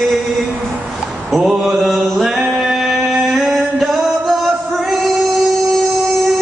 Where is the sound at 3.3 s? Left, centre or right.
Centre.